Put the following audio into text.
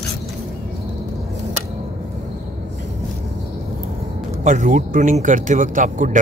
और root pruning करते वक्त आपको डर